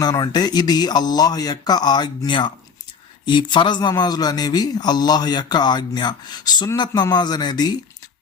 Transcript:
అంటే ఇది అల్లాహ్ యొక్క ఆజ్ఞ. ఈ ఫరజ్ నమాజులు అనేవి అల్లాహ్ యొక్క ఆజ్ఞ. సున్నత్ నమాజ్ అనేది